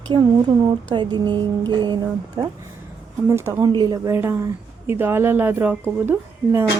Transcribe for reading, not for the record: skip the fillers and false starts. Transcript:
ಮೂರು ನೋಡ್ತಾ ಇದ್ದೀನಿ ಹಿಂಗೆ ಏನು ಅಂತ. ಆಮೇಲೆ ತೊಗೊಂಡ್ಲಿಲ್ಲ, ಬೇಡ, ಇದು ಹಾಲಲ್ಲಾದರೂ ಹಾಕ್ಕೋಬೋದು, ಇಲ್ಲ.